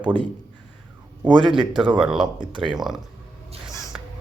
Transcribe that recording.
പൊടി, 1 ലിറ്റർ വെള്ളം, ഇത്രയുമാണ്.